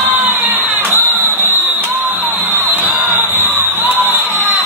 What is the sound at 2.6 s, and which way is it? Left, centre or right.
Music, right.